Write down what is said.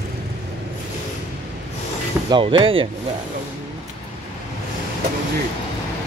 Giàu thế nhỉ? Gì?